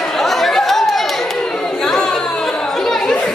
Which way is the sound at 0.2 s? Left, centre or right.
Centre.